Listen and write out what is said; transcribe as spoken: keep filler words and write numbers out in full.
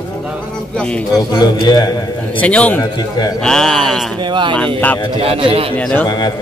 Nih. Oh, belum ya. Senyum. Juara tiga. Ah, mantap. Adik-adik Ini aduh. Semangat.